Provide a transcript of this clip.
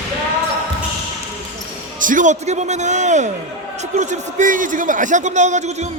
지금 어떻게 보면은 축구로 지금 스페인이 지금 아시아컵 나와가지고 지금.